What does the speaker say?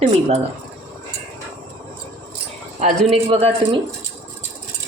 तुम्ही बघा. अजून एक बघा तुम्ही.